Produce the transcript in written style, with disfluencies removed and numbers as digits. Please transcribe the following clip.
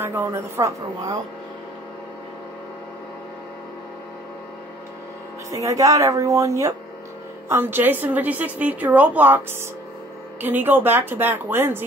Not going to the front for a while. I think I got everyone. Yep. Jason 56 beat your Roblox. Can he go back-to-back wins?